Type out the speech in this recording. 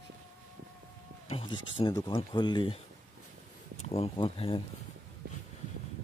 किस किसने दुकान खोल ली, कौन कौन है।